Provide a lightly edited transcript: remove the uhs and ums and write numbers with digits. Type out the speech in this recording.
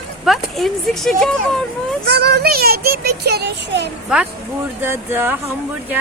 Bak emzik şeker varmış. Ben onu yedim bir kere şu an. Bak burada da hamburger.